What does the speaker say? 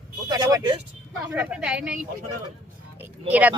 এরা।